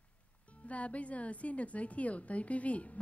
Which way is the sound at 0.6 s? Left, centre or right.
Left.